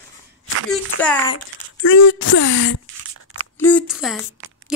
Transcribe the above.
Lütfen. Lütfen. Lütfen.